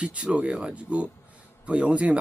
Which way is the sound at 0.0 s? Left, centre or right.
Centre.